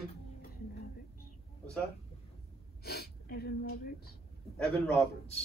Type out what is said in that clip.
Evan Roberts. What's that? Evan Roberts. Evan Roberts.